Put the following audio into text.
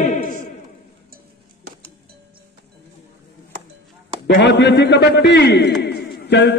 बहुत ही अच्छी कबड्डी चल।